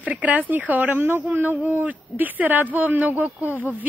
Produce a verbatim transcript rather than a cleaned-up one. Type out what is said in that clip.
Прекрасни хора, много, много бих се радвала много, ако във